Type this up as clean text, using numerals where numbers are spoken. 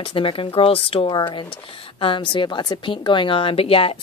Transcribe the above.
To the American Girl store, and so we had lots of pink going on, but yet